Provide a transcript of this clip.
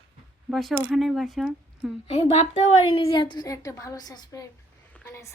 বসো, ওখানে বসো। আমি ভাবতেও পারিনি যে এত একটা ভালো সাবস্ক্রাইব মানে।